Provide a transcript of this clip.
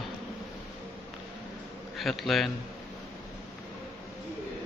Headland.